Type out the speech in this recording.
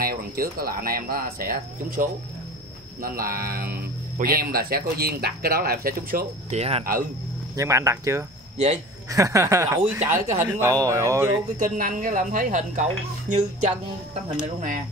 Neo đằng trước đó là anh em đó sẽ trúng số, nên là Ủa em là sẽ có duyên đặt cái đó là em sẽ trúng số. Chị hả anh? Ừ. Nhưng mà anh đặt chưa? Gì? Lội trời cái hình của anh, em vô cái kênh anh cái là em thấy hình cậu như chân tấm hình này luôn nè.